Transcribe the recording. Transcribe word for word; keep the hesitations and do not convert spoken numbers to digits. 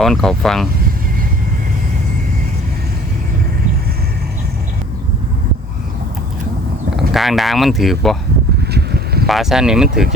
มันเขาฟัง กลางดางมันถือบ่ ปลาสั้นนี่มันถือ